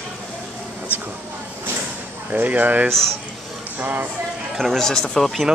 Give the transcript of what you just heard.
That's cool. Hey guys. Couldn't resist the Filipino.